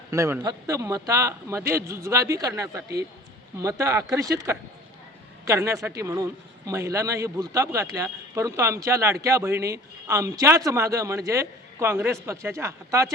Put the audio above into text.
नाही म्हणणार. फक्त मतामध्ये जुजगाबी करण्यासाठी, मतं आकर्षित करण्यासाठी म्हणून महिलांना ही भुलताप घातल्या. परंतु आमच्या लाडक्या बहिणी आमच्याच मागं, म्हणजे काँग्रेस पक्षाच्या हाताच्या.